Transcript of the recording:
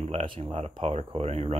Sandblasting, a lot of powder coating,